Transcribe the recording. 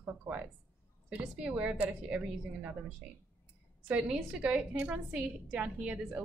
clockwise. So just be aware of that if you're ever using another machine. So it needs to go, can everyone see down here, there's a